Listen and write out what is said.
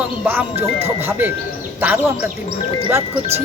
বাম যৌথভাবে, তারও আমরা তীব্র প্রতিবাদ করছি।